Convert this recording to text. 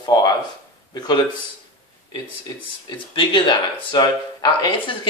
5 because it's bigger than it. So our answer is